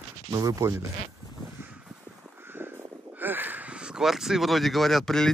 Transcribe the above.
Но вы поняли. Эх, скворцы вроде говорят прилетели.